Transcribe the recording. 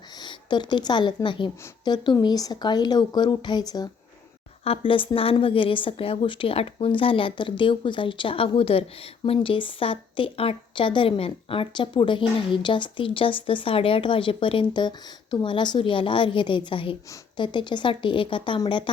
तर ते चालत नाही. तर तुम्ही सकाळी लवकर उठायचं, आपलं स्नान वगैरे सगळ्या गोष्टी आटपून झाल्या तर देवपूजाच्या अगोदर म्हणजे 7 ते 8च्या दरम्यान, 8च्या पुढंही नाही, जास्तीत जास्त 8:30 वाजेपर्यंत तुम्हाला सूर्याला अर्घ्य द्यायचं आहे. तर त्याच्यासाठी एका तांबड्या